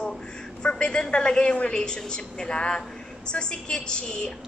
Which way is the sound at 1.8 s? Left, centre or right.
Centre.